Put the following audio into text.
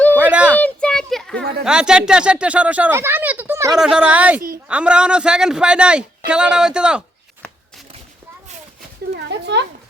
কয়টা? তিন, চারটে। হ্যাঁ, চারটা চারটে, সরো সরো। আমিও তো তোমার সরো সরো। এই আমরা অন্য সেকেন্ড পাই নাই, খেলাটা হইতে দাও। তুমি দেখছো?